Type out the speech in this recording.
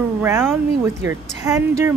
Surround me with your tender